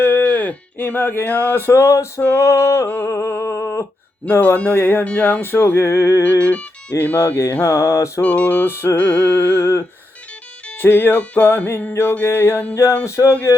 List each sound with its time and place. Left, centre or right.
0.0 s a sound: left
2.3 s mantra: left
4.3 s music: left
5.0 s music: left
5.4 s music: left
6.4 s music: left
7.0 s music: left
7.6 s mantra: left
8.2 s music: left
8.6 s music: left
9.0 s music: left
10.8 s speech: left
11.2 s music: left
12.7 s mantra: left